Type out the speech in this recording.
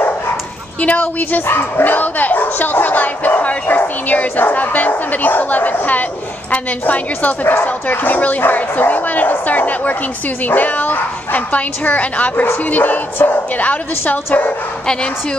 You know, we just know that shelter life is hard for seniors, and to have been somebody's beloved pet and then find yourself at the shelter can be really hard. So we wanted to start networking Susie now and find her an opportunity to get out of the shelter and into